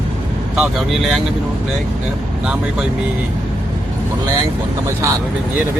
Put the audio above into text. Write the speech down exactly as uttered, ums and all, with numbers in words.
ข้าวแถวนี้แรงนะพี่น้องแรงนะครับน้ำไม่ค่อยมี ฝนแรงฝนธรรมชาติมันเป็นอย่างนี้นะพี่